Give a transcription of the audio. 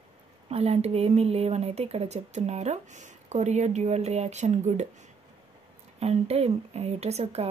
అలాంటివి ఏమీ లేవని అయితే ఇక్కడ చెప్తున్నారు. Chorio dual reaction good అంటే యూట్రస్ యొక్క